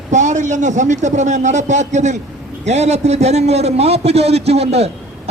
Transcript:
പാടില്ലെന്ന സംയുക്ത പ്രമേയം നടപ്പാക്കിയതിൽ കേരളത്തിലെ ജനങ്ങളോട് മാപ്പ് ചോദിച്ചുകൊണ്ട്.